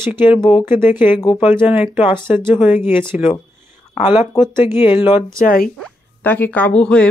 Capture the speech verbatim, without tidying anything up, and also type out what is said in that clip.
রসিকের বউকে দেখে গোপাল যেন একটু আশ্চর্য হয়ে গিয়েছিল। আলাপ করতে গিয়ে লজ্জায় তাকে কাবু হয়ে।